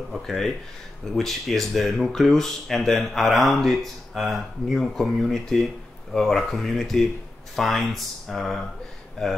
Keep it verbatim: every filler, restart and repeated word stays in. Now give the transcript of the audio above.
Okay, which is the nucleus, and then around it a new community or a community finds uh, uh,